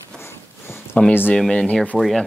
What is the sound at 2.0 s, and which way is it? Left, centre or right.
Speech, centre.